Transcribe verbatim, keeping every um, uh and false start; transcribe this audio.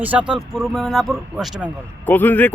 Mahishatal, Purba Medinipur, West Bengal. কতদিন থেকে?